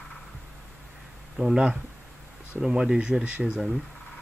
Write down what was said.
Donc là, c'est le mois de juillet, chers amis.